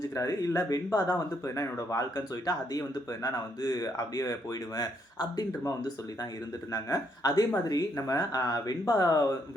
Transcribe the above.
இல்ல வெண்பா தான் வந்து இப்போ என்ன என்னோட வாழ்க்கைன்னு சொல்லிட்டு அதையே வந்து இப்போ என்ன நான் வந்து அப்படியே போயிடுவேன் அப்படின்ற மாதிரி வந்து சொல்லி தான் இருந்துட்டு இருந்தாங்க. அதே மாதிரி நம்ம வெண்பா.